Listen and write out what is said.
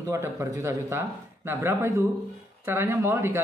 Tentu ada berjuta-juta. Nah, berapa itu? Caranya mol dikali.